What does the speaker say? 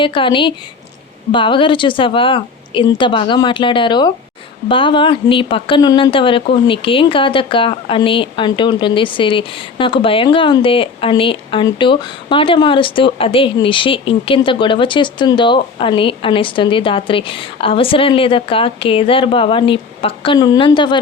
కానీ బావగారు చూసావా ఎంత బాగా మాట్లాడారో, బావ నీ పక్కనున్నంత వరకు నీకేం కాదక్క అని అంటూ ఉంటుంది సిరి. నాకు భయంగా ఉందే అని అంటూ మాట మారుస్తూ అదే నిషి ఇంకెంత గొడవ చేస్తుందో అని అనేస్తుంది దాత్రి. అవసరం లేదక్క, కేదార్ బావ నీ పక్కనున్నంత వరకు.